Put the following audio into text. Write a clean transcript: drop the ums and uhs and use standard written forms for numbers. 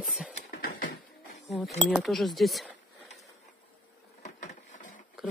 Вот у меня тоже здесь.